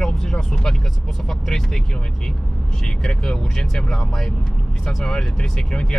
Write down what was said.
La 80%, adică să pot să fac 300 de km și cred că urgențe la distanță mai mare de 300 km.